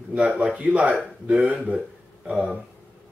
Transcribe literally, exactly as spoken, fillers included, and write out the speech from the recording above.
Not like you like doing, but uh,